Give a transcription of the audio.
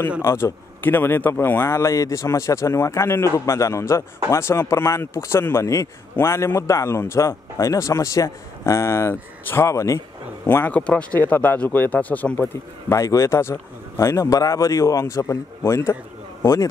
हजुर, किनभने तपाईँ उहाँलाई यदि समस्या छ भने उहाँ कानुनी रूपमा जानुहुन्छ, उहाँसँग प्रमाण पुग्छन् भने उहाँले मुद्दा हाल्नुहुन्छ होइन। समस्या छ भने उहाँको प्रश्न यता दाजुको यता छ सम्पत्ति, भाइको यता छ होइन, बराबरी हो अंश पनि, होइन त, हो नि।